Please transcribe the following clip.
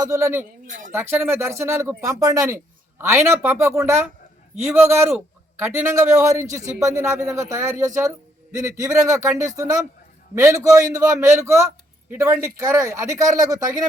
సాధువులని తక్షణమే దర్శనాలకు పంపండి అని ఆయన పంపకుండా ఈవో గారు కఠినంగా వ్యవహరించి సిబ్బందిని ఆ విధంగా తయారు చేశారు. దీన్ని తీవ్రంగా ఖండిస్తున్నాం. మేలుకో హిందువా మేలుకో, ఇటువంటి అధికారులకు తగిన.